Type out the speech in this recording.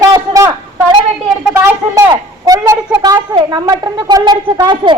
காசுதான், களை வெட்டி எடுத்த காசு இல்ல, கொள்ளடிச்ச காசு, நம்மகிட்ட இருந்து கொள்ளடிச்ச காசு.